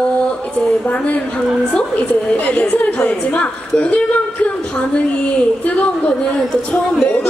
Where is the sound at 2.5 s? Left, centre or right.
Left.